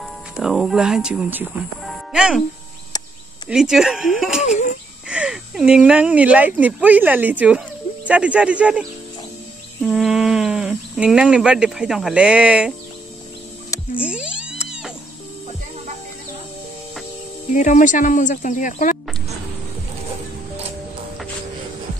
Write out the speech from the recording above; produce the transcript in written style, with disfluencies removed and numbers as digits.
To ogla hai chikon chikon. Nang lichu. Ning nang ni life ni puila lichu. Chadi, chadi, chadi. Ning nang ni birthday phai tong khale. Ni romoi sana munjak tong thika kola.